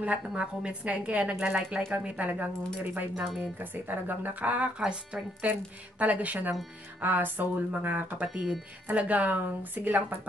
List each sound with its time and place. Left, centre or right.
0.4 s a woman's voice: right
5.5 s speech: right